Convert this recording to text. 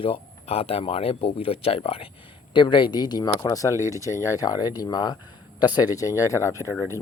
တော့အားသန်ပါတယ်ပိုပြီးတော့ကြိုက်ပါတယ်။ Tip rate ဒီဒီမှာ84တစ်ချိန်ရိုက်ထားတယ်ဒီမှာ10တစ်ချိန်ရိုက်ထားတာဖြစ်တဲ့အတွက်ဒီ